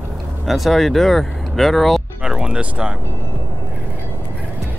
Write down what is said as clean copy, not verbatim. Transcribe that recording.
That's how you do her. Better one this time.